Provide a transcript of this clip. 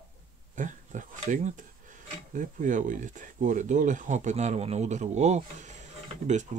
Tako stegnete. Lepo i evo idete gore dole, opet naravno na udar u ovo i bez problema.